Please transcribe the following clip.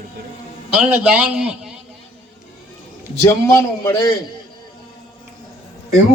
અન્નદાન જમવાનું મળે એવું.